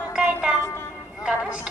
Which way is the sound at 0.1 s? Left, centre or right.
Centre.